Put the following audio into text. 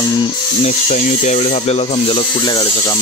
Next time येऊ त्यावेळेस आपल्याला समजेलच कुठल्या गाडीचं काम.